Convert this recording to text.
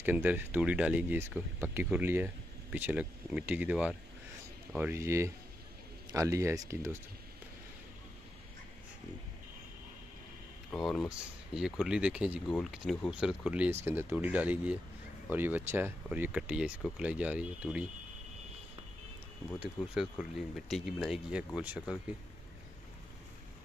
इसके अंदर तूड़ी डाली गई, इसको पक्की खुरली है, पीछे लग मिट्टी की दीवार, और ये आली है इसकी दोस्तों। और ये खुरली देखें जी, गोल कितनी खूबसूरत खुरली है, इसके अंदर तूड़ी डाली गई है। और ये बच्चा है और ये कट्टी है, इसको खिलाई जा रही है तूड़ी। बहुत ही खूबसूरत खुरली मिट्टी की बनाई गई है, गोल शक्ल की।